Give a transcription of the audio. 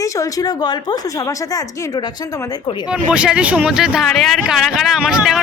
চলছিল গল্প, তো সবার সাথে আজকে ইন্ট্রোডাকশন তোমাদের করিয়ে। এখন বসে আছি সমুদ্রের ধারে, আর কারা কারা আমার সাথে এখন।